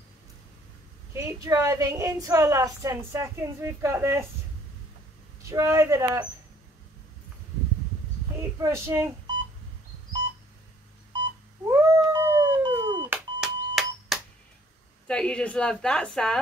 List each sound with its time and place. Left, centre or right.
1.1 s a woman's voice: centre
5.4 s a woman's voice: centre
8.4 s a woman's voice: centre
11.6 s cat: centre
13.4 s a sound: centre
15.0 s a woman's voice: centre